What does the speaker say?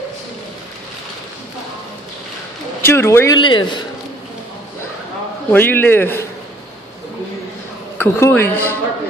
Jude, where you live? Where you live? Kukui's.